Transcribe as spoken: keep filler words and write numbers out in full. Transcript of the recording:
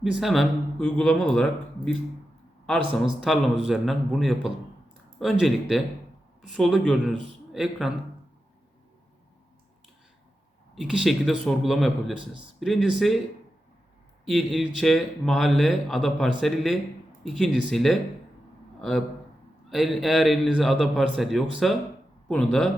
Biz hemen uygulamalı olarak bir arsamız, tarlamız üzerinden bunu yapalım. Öncelikle solda gördüğünüz ekran iki şekilde sorgulama yapabilirsiniz. Birincisi il, ilçe, mahalle, ada parsel ile, ikincisiyle eğer elinizde ada parsel yoksa bunu da.